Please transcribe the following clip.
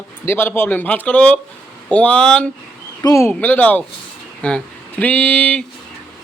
দেপারে problem. ভাঁজ করো, 1 2, মেলে দাও, হ্যাঁ, 3।